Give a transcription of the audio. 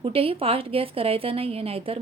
कुठेही fast gas करायचा नाही आहे, नाहीतर.